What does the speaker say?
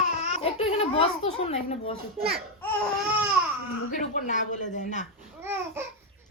একটু এখানে বস তো, শোন না, এখানে বস একটু। মুখের উপর না বলে দেয় না।